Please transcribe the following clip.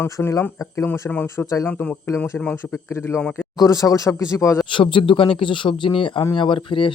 মাংস নিলাম, 1 কিলো মোষের মাংস চাইলাম, তো 1 কিলো মোষের মাংস প্যাক করে দিল আমাকে। গরু ছাগল সবকিছুই পাওয়া যায়। সবজির দোকানে কিছু সবজি নিয়ে আমি আবার ফিরে।